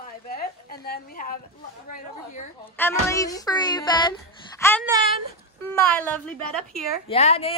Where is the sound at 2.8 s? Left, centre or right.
Centre.